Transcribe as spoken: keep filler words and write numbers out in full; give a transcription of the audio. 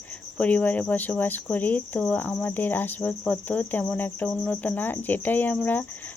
পরিবারে বসবাস করি, তো আমাদের আসবাবপত্র তেমন একটা উন্নত না, যেটাই আমরা।